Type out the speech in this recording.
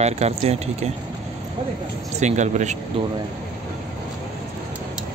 Fire करते हैं, ठीक है। सिंगल ब्रेस्ट दोनों है।